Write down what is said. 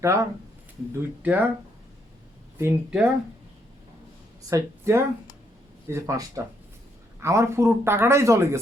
একটা, দুইটা, তিনটা, চারটা, এই যে পাঁচটা। আমার পুরো টাকাটাই চলে গেছে।